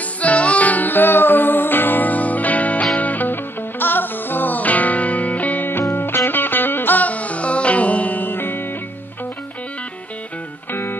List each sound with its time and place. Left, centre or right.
0.2 s music: left
5.7 s music: left
10.7 s music: left